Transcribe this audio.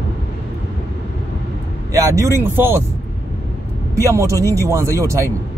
Yeah, during 4th pia moto nyingi huanza hiyo time.